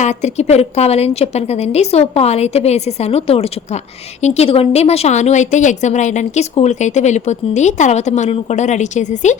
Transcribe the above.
రాత్రికి పెరుగు కావాలని చెప్పాను కదండి, సో పాలు అయితే వేసేసాను తోడుచుక్క. ఇంక ఇదిగోండి మా షాను అయితే ఎగ్జామ్ రాయడానికి స్కూల్కి అయితే వెళ్ళిపోతుంది. తర్వాత మనును కూడా రెడీ చేసేసి